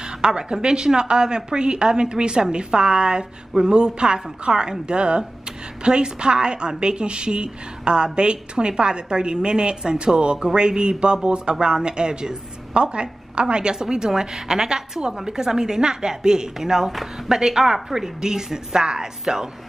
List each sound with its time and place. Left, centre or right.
0.0 s a woman's voice: right